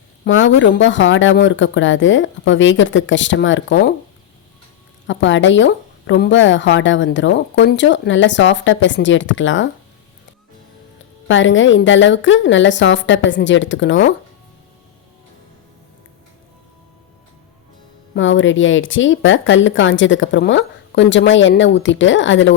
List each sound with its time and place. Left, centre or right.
0.3 s speech: left
5.0 s speech: left
11.3 s speech: left
18.1 s speech: left